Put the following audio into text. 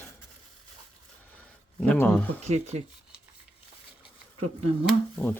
В такому Нема. Пакеті. Тут нема. От.